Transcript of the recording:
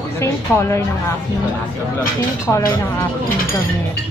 Same color ng aking damit.